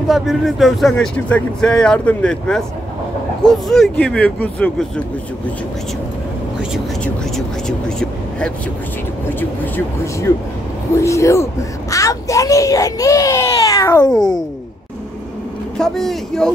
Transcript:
Burada birini dövsen hiç kimse kimseye yardım da etmez. Kuzu gibi kuzu kuzu kuzu kuzu kuzu. Kuzu kuzu kuzu kuzu kuzu. Hepsi kuzu kuzu kuzu kuzu. Kuzu. I'm telling you now. Tabii yol.